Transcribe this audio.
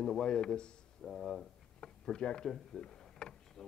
In the way of this projector that Still.